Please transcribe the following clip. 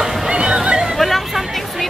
Walang something sweet.